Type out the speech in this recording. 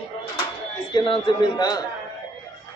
किसके नाम से बिल था?